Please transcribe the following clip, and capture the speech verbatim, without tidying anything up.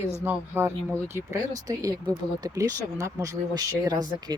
І знов гарні молоді прирости, і якби було тепліше, вона б, можливо, ще й раз заквітла.